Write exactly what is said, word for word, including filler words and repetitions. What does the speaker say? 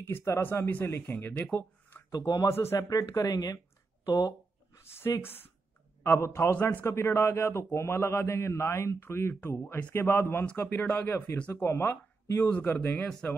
किस तरह से हम इसे लिखेंगे। देखो तो कॉमा से सेपरेट करेंगे तो सिक्स, अब थाउजेंड्स का पीरियड आ गया तो कॉमा लगा देंगे nine three to, इसके बाद वंस का पीरियड आ गया फिर से कॉमा यूज कर देंगे सेवन।